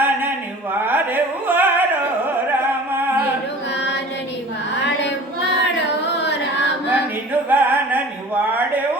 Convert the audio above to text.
వారెవ్వరో రామ. నిన్నుగానని వాడెవ్వడో రామ. నిన్నుగానని వాడె.